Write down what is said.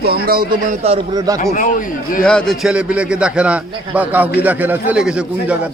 তো আমরাও তো মানে তার উপরে ডাকো, হ্যাঁ, যে ছেলে পিলেকে দেখে না বা কাউকে দেখে না, চলে গেছে কোন জায়গা।